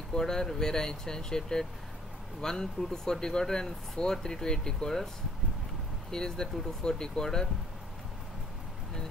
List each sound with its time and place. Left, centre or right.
0.1 s speech: centre
6.1 s speech: centre